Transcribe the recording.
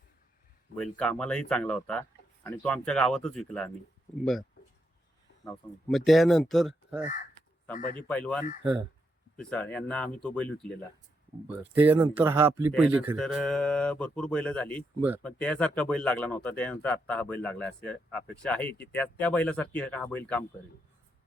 बैल कामालाही चांगला होता आणि तो आमच्या गावातच विकला आम्ही. नाव सांगू? मग त्यानंतर हा. संभाजी पैलवान पिसाळ यांना आम्ही तो बैल विकलेला. बर, त्याच्यानंतर हा आपली पहिली खरेदी. त्यानंतर भरपूर बैल झाली. पण त्यासारखा बैल लागला नव्हता. त्यानंतर आता हा बैल लागला. अशी अपेक्षा आहे की त्या त्या बैलासारखी हा बैल काम करेल.